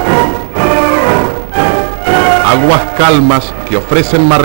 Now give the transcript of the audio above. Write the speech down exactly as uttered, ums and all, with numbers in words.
Aguas calmas que ofrecen mar.